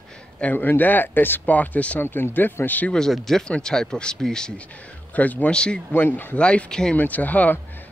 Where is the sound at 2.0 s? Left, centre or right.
Left.